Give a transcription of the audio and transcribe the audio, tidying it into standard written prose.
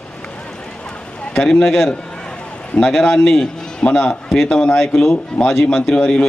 కరీంనగర్ నగరాన్ని మన ప్రియతమ నాయకులు మాజీ మంత్రివర్యులు.